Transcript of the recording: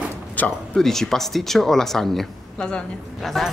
Ciao, tu dici pasticcio o lasagne? Lasagne. Lasagne.